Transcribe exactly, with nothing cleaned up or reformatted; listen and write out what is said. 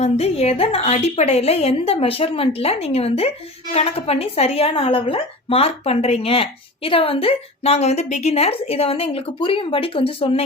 வந்து எதன் அடிப்படையில், எந்த மெஷர்மெண்ட்டில் நீங்கள் வந்து கணக்கு பண்ணி சரியான அளவில் மார்க் பண்ணுறீங்க? இதை வந்து நாங்கள் வந்து பிகினர்ஸ், இதை வந்து எங்களுக்கு புரியும்படி கொஞ்சம் சொன்னீங்க.